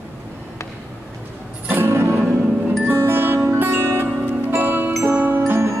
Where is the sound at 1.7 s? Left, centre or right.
Right.